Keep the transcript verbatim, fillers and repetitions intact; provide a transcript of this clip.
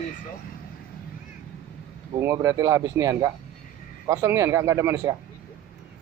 Bunga berarti lah habis nian, Kak. Kosong nian, Kak, nggak ada manis, Kak.